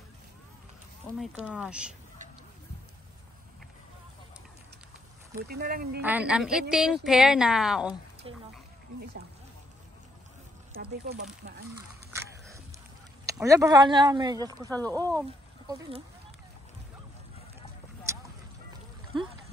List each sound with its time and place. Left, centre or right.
1.5 s a woman's voice: centre
5.5 s speech: right
6.0 s a woman's voice: centre
10.8 s speech: right
12.1 s biting: centre
13.2 s speech: centre